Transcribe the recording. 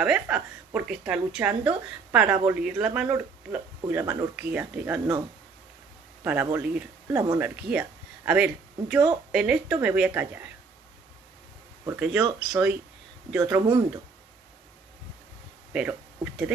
Cabeza, porque está luchando para abolir la monarquía, digan, no, para abolir la monarquía. A ver, yo en esto me voy a callar, porque yo soy de otro mundo. Pero ustedes